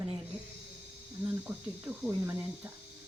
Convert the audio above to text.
ಮನೆಯಲ್ಲಿ ನಾನು ಕೊಟ್ಟಿದ್ದು ಹೂವಿನ ಮನೆ ಅಂತ.